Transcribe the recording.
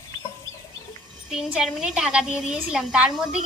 3-4 minute Dhaka দিয়ে দিয়েছিলাম, তার মধ্যে।